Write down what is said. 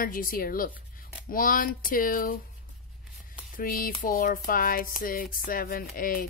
Energies here. Look. 1, 2, 3, 4, 5, 6, 7, 8.